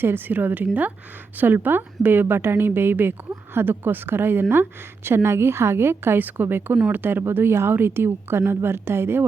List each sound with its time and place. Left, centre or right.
0.0 s a woman's voice: right